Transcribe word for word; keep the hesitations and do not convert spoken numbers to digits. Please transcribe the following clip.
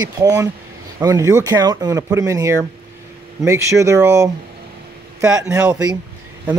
Pulling. I'm gonna do a count. I'm gonna put them in here. Make sure they're all fat and healthy. And